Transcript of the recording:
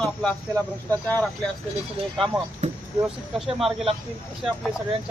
आपला असलेला भ्रष्टाचार, आपले असलेले सगळे कामं व्यवस्थित कसे मार्गी लागतील, कसे आपले सगळ्यांच्या.